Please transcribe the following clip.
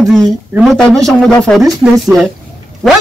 The remote elevation model for this place here. When